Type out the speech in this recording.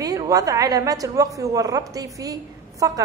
وضع علامات الوقف والربط في فقرة.